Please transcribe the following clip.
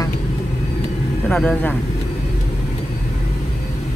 Rất là đơn giản.